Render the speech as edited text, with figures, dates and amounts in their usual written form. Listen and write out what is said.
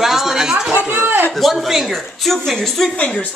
One finger, two fingers, three fingers.